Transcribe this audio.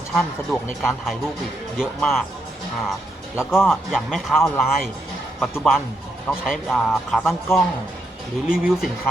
ชันสะดวกในการถ่ายรูปอีกเยอะมาก แล้วก็อย่างแม่ค้าออนไลน์ ปัจจุบันต้องใช้ขาตั้งกล้องหรือรีวิวสินค้า